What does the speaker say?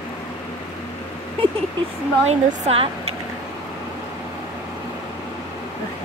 He's smelling the sock.